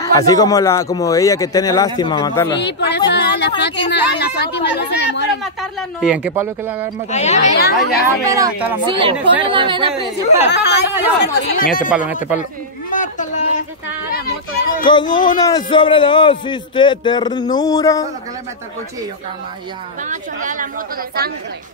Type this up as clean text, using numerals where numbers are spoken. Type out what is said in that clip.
Así como ella que tiene lástima matarla. Sí, por eso a la Fátima no se le muere. Pero matarla no. ¿Y en qué palo es que la matan? Allá, pero si le ponen la vena principal, no se va a morir. En este palo, en este palo. Con una sobredosis de ternura. Solo que le meta el cuchillo, cama, ya. Van a chorrear la moto de sangre.